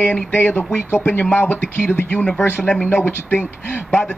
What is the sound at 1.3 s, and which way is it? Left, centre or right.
Speech, left.